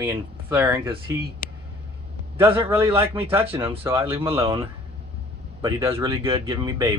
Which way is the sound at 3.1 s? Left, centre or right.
Centre.